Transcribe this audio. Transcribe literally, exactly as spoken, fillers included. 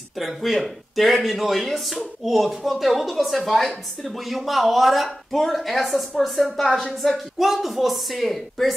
Tranquilo? Terminou isso, o outro conteúdo você vai distribuir uma hora por essas porcentagens aqui. Quando você